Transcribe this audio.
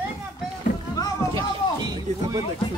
Aquí está cuenta.